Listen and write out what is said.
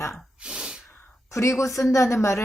부리고 쓴다는 말을.